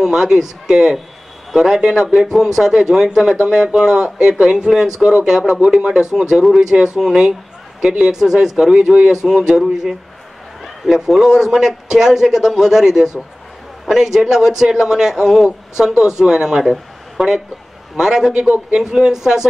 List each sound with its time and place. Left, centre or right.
0.0 s a man's voice: centre
8.0 s a man's voice: centre